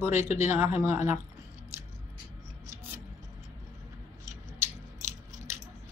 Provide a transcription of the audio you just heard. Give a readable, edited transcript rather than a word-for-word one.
Paborito din ng aking mga anak.